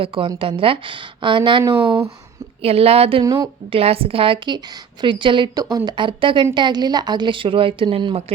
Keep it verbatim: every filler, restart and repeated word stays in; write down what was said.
ಅಂತಂದರೆ ನಾನು ಎಲ್ಲದನ್ನು ಗ್ಲಾಸ್ಗೆ ಹಾಕಿ ಫ್ರಿಜ್ಜಲ್ಲಿಟ್ಟು ಒಂದು ಅರ್ಧ ಗಂಟೆ ಆಗಲಿಲ್ಲ, ಆಗಲೇ ಶುರುವಾಯಿತು ನನ್ನ ಮಕ್ಳು.